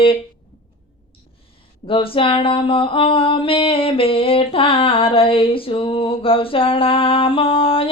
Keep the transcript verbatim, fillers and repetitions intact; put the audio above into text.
ગૌશાળામાં અમે બેઠા રહીશું, ગૌશાળામાં.